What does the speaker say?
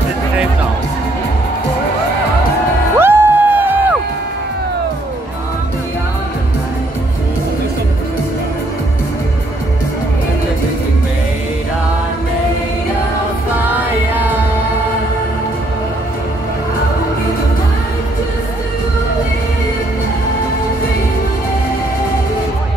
Dit geeft alles.